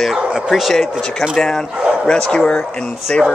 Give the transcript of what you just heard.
Appreciate that you come down, rescue her, and save her.